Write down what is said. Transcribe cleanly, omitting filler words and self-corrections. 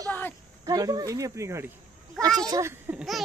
गाड़ी ये नहीं अपनी गाड़ी। अच्छा।